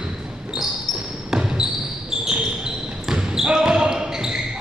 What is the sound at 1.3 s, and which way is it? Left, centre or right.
Basketball bounce, centre.